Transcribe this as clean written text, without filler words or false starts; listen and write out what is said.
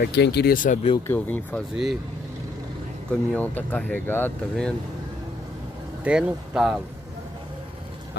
Pra quem queria saber o que eu vim fazer, o caminhão tá carregado, tá vendo? Até no talo.